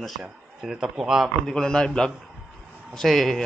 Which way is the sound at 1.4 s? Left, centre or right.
Centre.